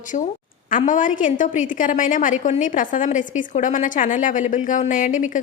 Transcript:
అమ్మవారికి ఎంతో ప్రీతికరమైన మరికొన్ని ప్రసాదం రెసిపీస్ కూడా మన ఛానల్లో అవైలబుల్గా ఉన్నాయండి. మీకు.